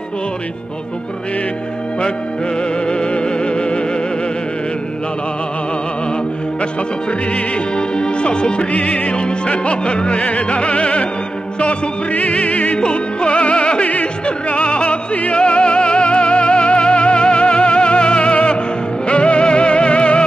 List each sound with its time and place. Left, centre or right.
2.9 s music: left
6.6 s music: left
11.6 s music: left
12.7 s music: left